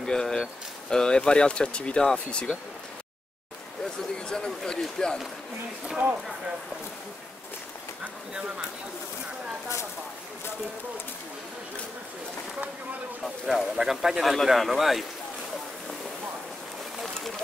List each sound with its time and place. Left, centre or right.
0.0 s a sound: centre
0.8 s speech: centre
4.3 s speech: centre
13.2 s speech: centre